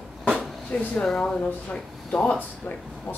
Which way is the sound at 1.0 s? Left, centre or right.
Centre.